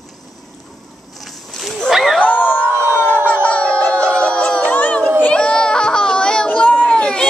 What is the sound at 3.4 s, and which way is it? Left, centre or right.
Music, left.